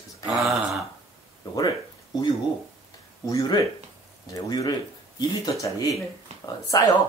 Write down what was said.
그래서 요거를 우유를 1리터짜리 네. 싸요.